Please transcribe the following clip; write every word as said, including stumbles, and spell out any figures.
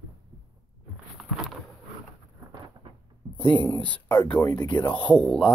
Things are going to get a whole lot.